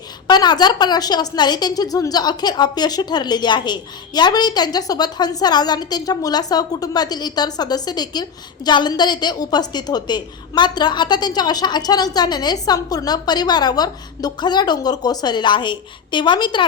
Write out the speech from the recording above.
पण आजारपणाशी असणारी त्यांची झुंज अखेर अपयशी ठरलेली आहे. यावेळी त्यांच्यासोबत हंसराज आणि त्यांच्या मुलासह कुटुंबातील इतर सदस्य देखील जालंधर येथे उपस्थित होते. मात्र आता त्यांच्या अशा अचानक जाण्याने संपूर्ण परिवारावर दुःखाचा डोंगर कोसळलेला आहे. तेव्हा मित्रांनो.